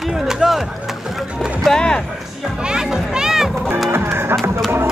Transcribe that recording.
You in the dust. Fast. Yes, fast.